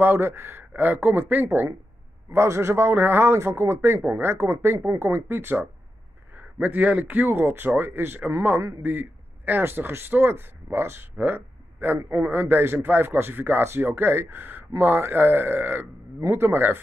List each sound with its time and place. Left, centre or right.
0.0 s speech: right
0.7 s speech: right
2.3 s a man's voice: right
7.2 s a man's voice: right
9.6 s speech: right
11.1 s a sound: right
12.1 s speech: right
16.3 s speech: right